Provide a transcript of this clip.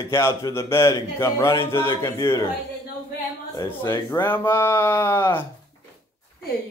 Couch or the bed and come running to the computer. There's no grandma's They say, "Grandma." There you